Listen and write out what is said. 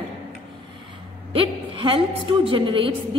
It helps to generate the